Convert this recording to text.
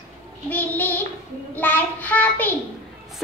We lead life happily.